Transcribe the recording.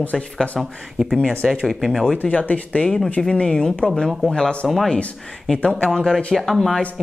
Com certificação IP67 ou IP68, já testei e não tive nenhum problema com relação a isso. Então é uma garantia a mais.